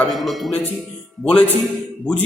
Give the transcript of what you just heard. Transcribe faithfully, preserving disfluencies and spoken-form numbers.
দাবিগুলো তুলেছি, বলেছি, বুঝি।